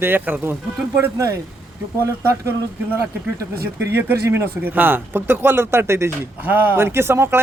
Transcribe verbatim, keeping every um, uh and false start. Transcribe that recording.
त्या एकरात. कुठून पडत नाही तो कॉलर ताट करूनच फिरणार अख्ख्या पेटत शेतकरी, एकर जमीन असू दे. हा, फक्त कॉलर ताट आहे त्याची. हा. पण किस्सा मोकळा.